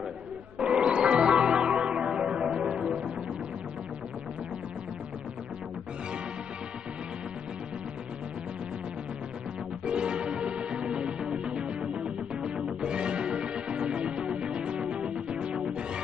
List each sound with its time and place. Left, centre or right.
0.7 s music: right
9.8 s music: right